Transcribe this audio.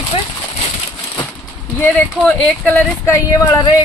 ये देखो एक कलर इसका ये वाला रहेगा।